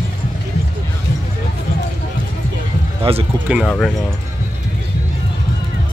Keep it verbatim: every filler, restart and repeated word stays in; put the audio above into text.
That's the cooking arena.